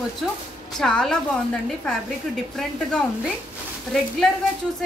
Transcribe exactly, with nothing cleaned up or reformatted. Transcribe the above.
చాలా బాగుందండి ఫ్యాబ్రిక్, డిఫరెంట్గా ఉంది. రెగ్యులర్గా చూసే.